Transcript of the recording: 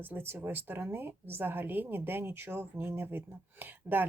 З лицевої сторони взагалі ніде нічого в ній не видно. Далі.